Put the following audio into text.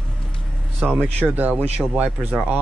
So make sure the windshield wipers are off.